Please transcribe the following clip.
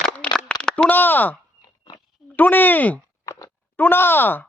Tuna, Tuni, tuna.